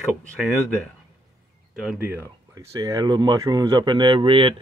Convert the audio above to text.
Coast, hands down. Done deal. Like I say, add a little mushrooms up in there, red.